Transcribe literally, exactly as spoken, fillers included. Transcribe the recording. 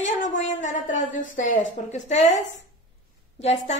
Ya no voy a andar atrás de ustedes porque ustedes ya están.